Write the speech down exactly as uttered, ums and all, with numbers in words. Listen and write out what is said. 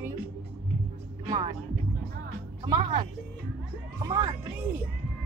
Come on. Come on. Come on, please.